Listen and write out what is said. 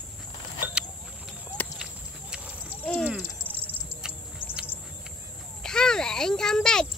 Come and come back.